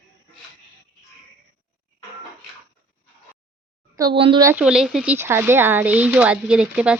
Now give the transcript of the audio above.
তো বন্ধুরা চলে এসেছি ছাদে, আর এই যে আজকে দেখতে পাচ্ছি।